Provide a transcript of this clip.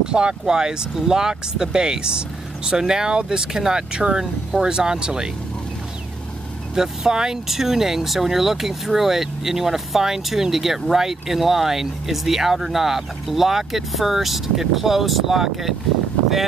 Clockwise locks the base. So now this cannot turn horizontally. The fine tuning, so when you're looking through it and you want to fine tune to get right in line, is the outer knob. Lock it first, get close, lock it, then